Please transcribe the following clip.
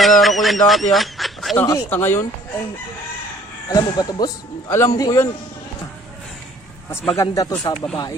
Nalaro ko yan dati ha. Asta, Ay, hindi. Asta ngayon. Ay, alam mo ba to, boss? Alam ko yan. Mas maganda to sa babae.